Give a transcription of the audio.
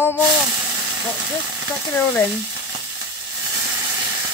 More, more. Just chuck it all in.